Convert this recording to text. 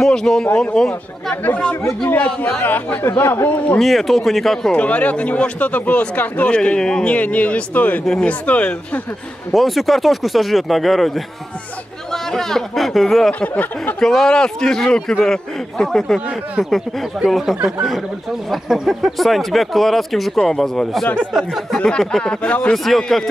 Можно, он... Не, толку никакого. Говорят, у него что-то было с картошкой. Не стоит, не стоит. Он всю картошку сожрет на огороде. Да, колорадский жук, да. Сань, тебя колорадским жуком обозвали. Да, кстати. Ты съел как